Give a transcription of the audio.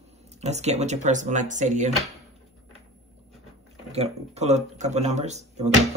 Let's get what your person would like to say to you. We're going to pull up a couple numbers. Then we're going to